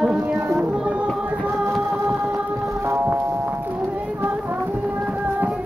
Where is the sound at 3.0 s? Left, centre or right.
Right.